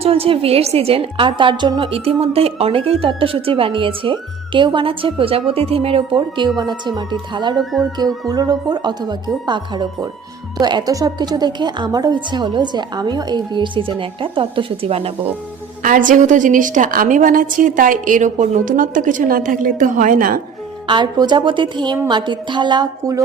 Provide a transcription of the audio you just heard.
চলছে বিয়ের সিজন, আর তার জন্য ইতিমধ্যেই অনেকেই তত্ত্বসূচি বানিয়েছে। কেউ বানাচ্ছে প্রজাপতি থিমের ওপর, কেউ বানাচ্ছে মাটির থালার ওপর, কেউ কুলোর ওপর অথবা কেউ পাখার ওপর। তো এত সব কিছু দেখে আমারও ইচ্ছা হলো যে আমিও এই বিয়ের সিজনে একটা তত্ত্বসূচি বানাবো। আর যেহেতু জিনিসটা আমি বানাচ্ছি, তাই এর ওপর নতুনত্ব কিছু না থাকলে তো হয় না। আর প্রজাপতি থিম, মাটির থালা, কুলো।